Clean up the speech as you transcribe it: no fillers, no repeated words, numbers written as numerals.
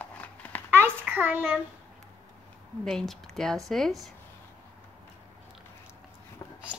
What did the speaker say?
Այսքանը։ Դե ինչ պիտի ասես։